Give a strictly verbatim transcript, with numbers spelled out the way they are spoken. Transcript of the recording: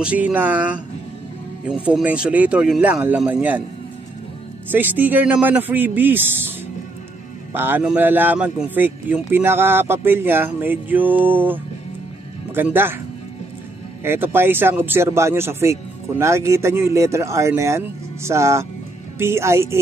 Busina, yung foam na insulator, yun lang ang laman yan. Sa sticker naman na freebies, paano malalaman kung fake? Yung pinaka papel niya medyo maganda. Ito pa isang obserba nyo sa fake. Kung nakikita nyo yung letter R na yan sa P I A.